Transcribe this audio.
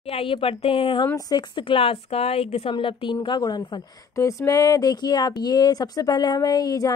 आइए पढ़ते हैं हम 6th class का 1.3 का गुणनफल। तो इसमें देखिए आप, ये सबसे पहले हमें ये